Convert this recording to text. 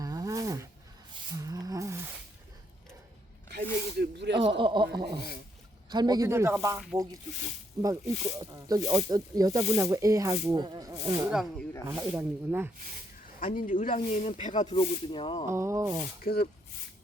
아. 갈매기들 물에서. 갈매기들. 어디다가 막 먹이 주고. 막 있고 저기 어떤 여자분하고 애하고. 을랑이 을랑이. 아, 을랑이구나. 아니 이제 을랑이는 배가 들어오거든요. 그래서.